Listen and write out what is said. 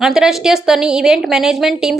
આંતરરાષ્ટ્રીય સ્તરની event management team.